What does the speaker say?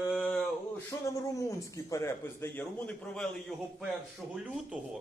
Що нам румунський перепис дає? Румуни провели його 1 лютого.